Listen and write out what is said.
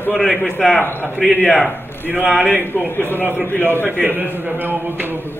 Correre questa Aprilia di Noale con questo nostro pilota che adesso che abbiamo avuto l'opportunità.